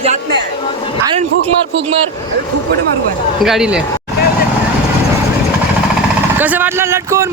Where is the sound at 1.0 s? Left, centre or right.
Centre.